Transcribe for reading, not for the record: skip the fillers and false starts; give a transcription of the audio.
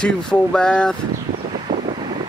2 full bath.